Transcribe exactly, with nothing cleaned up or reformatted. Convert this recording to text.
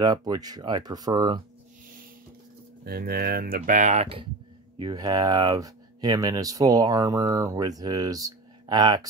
Up, which I prefer. And then the back, you have him in his full armor with his axe.